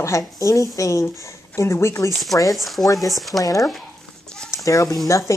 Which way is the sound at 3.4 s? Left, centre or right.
Left.